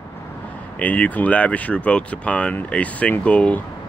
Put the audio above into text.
And you can lavish your votes upon a single